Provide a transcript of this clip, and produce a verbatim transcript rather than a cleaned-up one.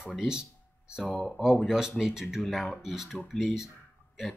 For this. So all we just need to do now is to please uh,